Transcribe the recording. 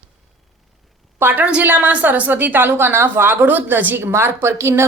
પાટણ જિલ્લામાં સરસ્વતી તાલુકાના વાગડોદ નજીક માર્ગ પર કિન્નર.